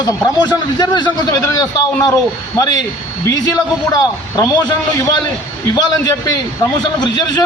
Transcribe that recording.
Promotion reservation కోసం ఎదురు చేస్తూ ఉన్నారు. మరి బీసీలకు కూడా ప్రమోషన్లు ఇవ్వాలని చెప్పి ప్రమోషన్లకు రిజర్వేషన్.